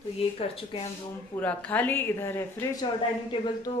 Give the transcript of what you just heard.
तो ये कर चुके हैं हम रूम पूरा खाली। इधर है फ्रिज और डाइनिंग टेबल। तो।